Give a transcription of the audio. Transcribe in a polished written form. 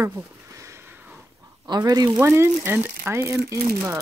Already one in, and I am in love.